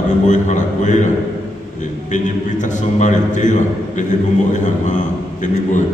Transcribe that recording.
Mbo'eharakuéra pejepytaso mbaretéva pehekombo'e hag̃ua temimbo'ekuéra.